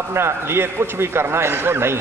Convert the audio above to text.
अपना लिए कुछ भी करना इनको नहीं।